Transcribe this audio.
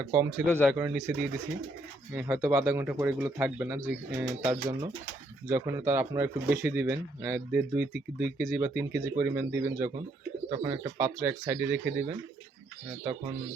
কম ছিল, যার কারণে নিচে দিয়ে দিছি। হয়তো বা আধা ঘন্টা পরে এগুলো থাকবে না, যে তার জন্য যখন তার আপনারা একটু বেশি দিবেন, 2 কেজি বা 3 কেজি পরিমাণ দিবেন যখন, তখন একটা পাত্র এক সাইডে রেখে দিবেন, তখন।